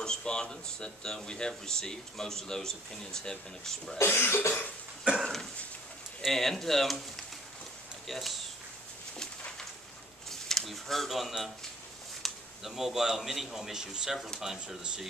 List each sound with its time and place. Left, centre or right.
0.0 s speech: centre
4.0 s cough: left
5.2 s a sound: centre
6.2 s speech: centre
8.1 s speech: centre
10.5 s a man's voice: centre